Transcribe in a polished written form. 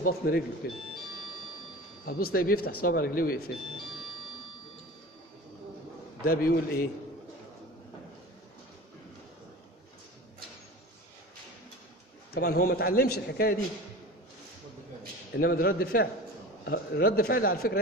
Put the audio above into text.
بطن رجله كده، هتبص تلاقيه بيفتح صوابع رجليه ويقفلها. ده بيقول إيه؟ طبعا هو ما اتعلمش الحكاية دي، إنما ده رد فعل. رد فعل على فكرة.